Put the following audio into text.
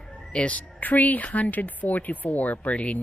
is 344 per linear.